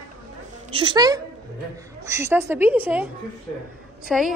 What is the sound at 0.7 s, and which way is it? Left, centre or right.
A woman's voice, centre.